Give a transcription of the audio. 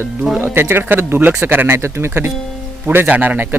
त्यांच्याकडे खरं दुर्लक्ष करा, नाही तर तुम्ही कधीच पुढे जाणार नाही.